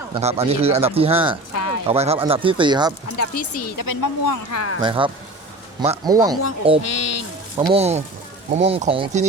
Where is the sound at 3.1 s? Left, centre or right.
Left.